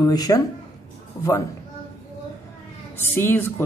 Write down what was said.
Equation 1, C is equal.